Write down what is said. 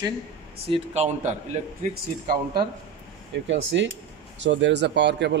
Seat counter, electric seat counter, you can see. So there is a power cable.